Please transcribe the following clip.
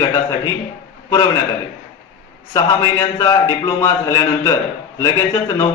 गटासाठी पुरवण्यात आले. 6 महिन्यांचा डिप्लोमा झाल्यानंतर लगेचच.